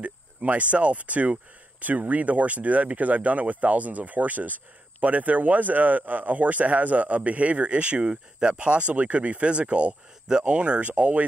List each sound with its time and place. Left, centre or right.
0.0 s speech: right